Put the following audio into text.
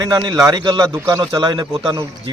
નાની લારી ગલ્લા દુકાનો ચલાવીને પોતાનું